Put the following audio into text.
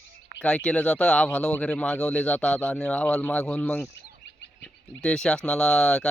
काय केलं जातं, अहवाल वगैरे मागवले जातात आणि अहवाल मागवून मग ते शासनाला.